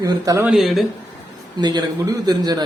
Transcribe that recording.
இவர் தலைவணி ஏடு. இன்னைக்கு எனக்கு முடிவு தெரிஞ்ச நான்.